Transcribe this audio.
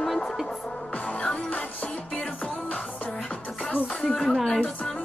It's so synchronized.